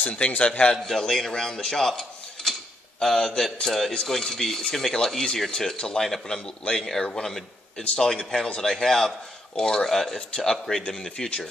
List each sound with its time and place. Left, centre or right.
0.0 s a man's voice: left
0.8 s a man's voice: centre
7.8 s a man's voice: left
8.1 s a man's voice: centre